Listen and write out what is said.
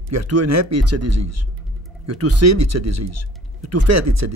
You are too unhappy, it's a disease. You're too thin, it's a disease. You're too fat, it's a disease.